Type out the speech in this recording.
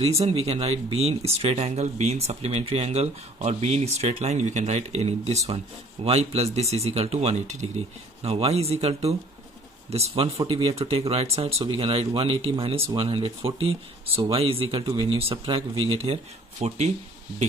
Reason we can write being straight angle, being supplementary angle, or being straight line, you can write any this one. Y plus this is equal to 180 degree. Now y is equal to this 140 we have to take right side, so we can write 180 minus 140. So y is equal to, when you subtract, we get here 40 degree.